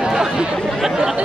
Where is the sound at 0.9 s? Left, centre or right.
Centre.